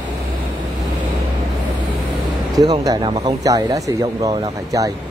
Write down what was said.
Chứ không thể nào mà không chày, đã sử dụng rồi là phải chày.